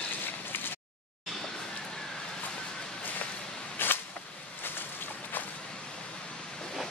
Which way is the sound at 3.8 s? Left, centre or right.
Left.